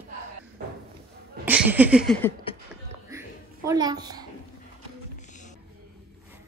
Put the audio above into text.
Hola.